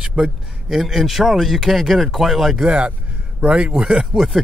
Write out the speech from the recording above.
But in Charlotte, you can't get it quite like that, right? With the